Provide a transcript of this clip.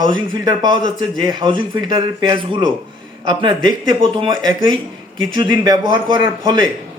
Housing filter পাওয়া যাচ্ছে, যে হাউজিং ফিল্টারের প্যাচগুলো আপনার দেখতে প্রথম একই, কিছুদিন ব্যবহার করার ফলে।